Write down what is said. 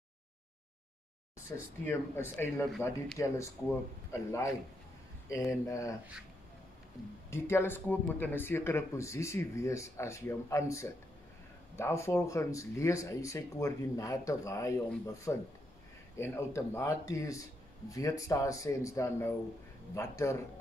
Stelsel is eintlik wat die teleskoop align en die teleskoop moet in 'n sekere posisie wees as jy hom aansit. Daarvolgens lees hy sy koördinate waar hy hom bevind en outomaties weet StarSense dan nou watter.